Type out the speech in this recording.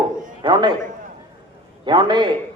ఏమండి ఏమండి?